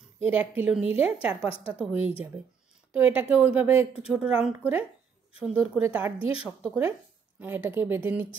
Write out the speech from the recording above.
এর 1 কিলো নিলে 4-5টা তো হয়েই যাবে। তো এটাকে ওইভাবে একটু ছোট রাউন্ড করে সুন্দর করে তার দিয়ে শক্ত করে এটাকে বেঁধে নিচ্ছি।